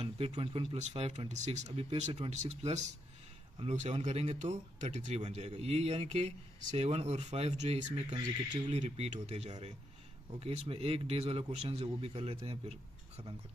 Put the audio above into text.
फिर 21 प्लस 5 26, अभी फिर से 26 प्लस हम लोग 7 करेंगे तो 33 बन जाएगा। ये यानी कि 7 और 5 जो है इसमें कंसेक्यूटिवली रिपीट होते जा रहे हैं। ओके, इसमें एक डेज वाला क्वेश्चन है वो भी कर लेते हैं, फिर ख़त्म करते हैं।